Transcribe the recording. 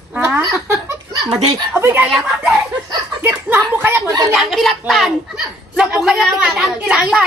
Ha? Madi. Abay, kaya madi. Ket namo kayat ti kini Auntie lattan. Namo kayat ti kini Auntie lattan.